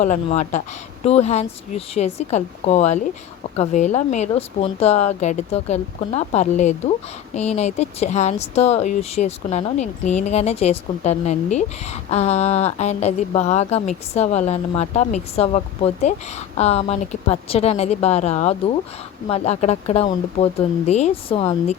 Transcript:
అనమాట. 2 hands use చేసి కలుపుకోవాలి. ఒకవేళ మీరు స్పూన్తో గడితో కలుపుకున్నా పర్లేదు. నేనైతే హ్యాండ్స్తో యూస్ చేసుకున్నాను. నేను క్లీన్గానే చేసుకుంటానండి. అండ్ అది బాగా మిక్స్ అవ్వాలన్నమాట. మిక్స్ అవ్వకపోతే మనకి పచ్చడి అనేది బాగా రాదు, మళ్ళీ అక్కడక్కడ ఉండిపోతుంది. సో అందుకే.